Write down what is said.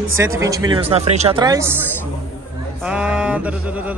120 milímetros na frente e atrás.